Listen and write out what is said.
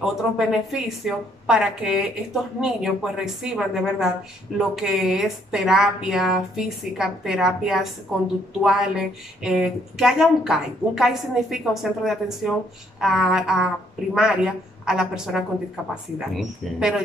Otros beneficios para que estos niños pues reciban de verdad lo que es terapia física, terapias conductuales, que haya un CAI. Un CAI significa un centro de atención a primaria a la persona con discapacidad. Pero